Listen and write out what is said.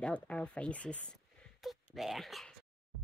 Out our faces. There.